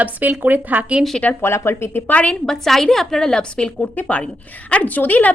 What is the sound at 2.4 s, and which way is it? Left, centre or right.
A woman's voice, centre.